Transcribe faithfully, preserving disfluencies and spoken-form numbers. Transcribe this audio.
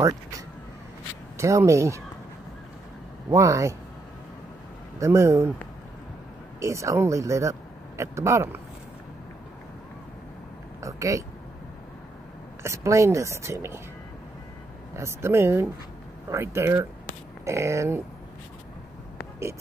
Tell me why the moon is only lit up at the bottom. Okay? Explain this to me. That's the moon right there, and it's